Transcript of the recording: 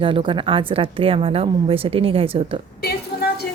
निघालो, कारण आज रात्री आम्हाला मुंबईसाठी निघायचं होतं.